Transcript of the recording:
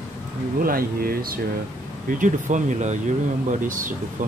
You go like here, so you use the formula, you remember this, the formula.